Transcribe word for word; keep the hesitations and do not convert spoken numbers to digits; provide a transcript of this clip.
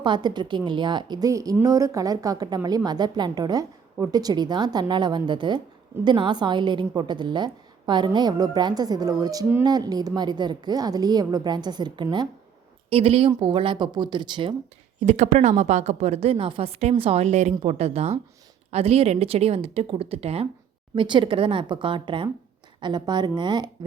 பார்த்துட்ருக்கீங்க இல்லையா, இது இன்னொரு கலர் காக்கட்டமல்லி மதர் பிளான்ட்டோட ஒட்டு செடி தான், தன்னால் வந்தது. இது நான் சாயில் லேயரிங் போட்டதில்லை. பாருங்கள் எவ்வளோ பிரான்ச்சஸ் இதில் ஒரு சின்ன இது மாதிரி தான் இருக்குது, அதுலேயே எவ்வளோ பிரான்ச்சஸ் இருக்குன்னு. இதுலேயும் பூவெல்லாம் இப்போ பூத்துருச்சு. இதுக்கப்புறம் நாம் பார்க்க போகிறது நான் first time soil layering போட்டது தான். அதுலேயும் ரெண்டு செடி வந்துட்டு கொடுத்துட்டேன். மிச்சம் இருக்கிறத நான் இப்போ காட்டுறேன். அதில் பாருங்கள்.